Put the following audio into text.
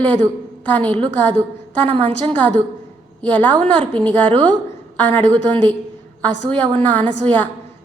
లేదు, తన ఇల్లు కాదు, తన మంచం కాదు. ఎలా ఉన్నారు పిన్నిగారు అని అడుగుతుంది అసూయ ఉన్న అనసూయ.